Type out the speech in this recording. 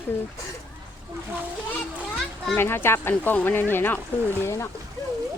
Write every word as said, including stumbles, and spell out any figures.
คือ ทำไมเขาจับอันกล้องมันเนี่ยเนาะคือดีเนาะ.